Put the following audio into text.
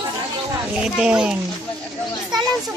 Edeng.